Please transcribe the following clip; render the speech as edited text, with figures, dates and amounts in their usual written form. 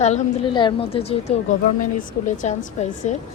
আলহামদুলিল্লাহ এর মধ্যে যেহেতু গভর্নমেন্ট স্কুলে চান্স পাইছে,